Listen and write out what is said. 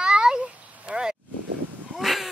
All right.